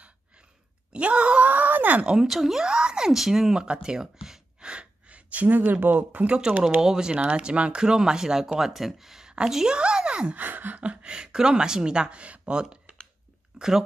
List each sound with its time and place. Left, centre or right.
0.9 s groan: right
2.2 s speech: centre; by 6.3 s right
6.8 s a woman's voice: centre
9.8 s a sound: centre
10.3 s a woman's voice: right; by 13.8 s centre